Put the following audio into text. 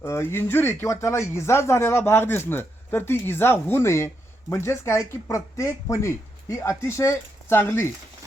Injury किंवा त्याला इजा झालेला भाग दिसणं, तर ती इजा होऊ नये. म्हणजेच काय की प्रत्येक फणी ही अतिशय चांगली.